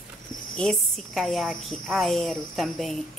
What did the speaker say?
Esse caiaque aero também.